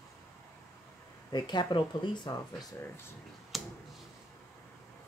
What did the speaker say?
The Capitol Police officers.